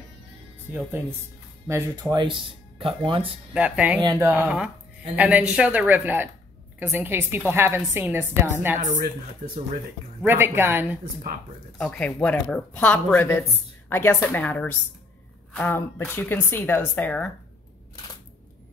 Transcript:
See, the whole thing is measure twice, cut once. That thing. And then show the rivnut, because in case people haven't seen this done, that's not a rivnut. This is a rivet gun. Rivet gun. This is pop rivets. Okay, whatever. Pop rivets. I guess it matters. But you can see those there.